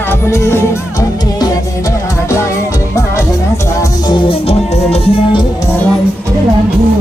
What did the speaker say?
บุรีคนดีไม่น่าใจมาเถอะนะสามชื่น คนอื่นที่ไหนอะไรที่ลำที่